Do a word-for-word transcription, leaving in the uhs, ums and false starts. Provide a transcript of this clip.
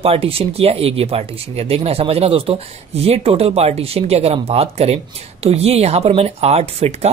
Partition किया, एक ये पार्टीशन किया। देखना समझना दोस्तों, ये टोटल पार्टीशन की अगर हम बात करें तो ये यहाँ पर मैंने आठ फीट का।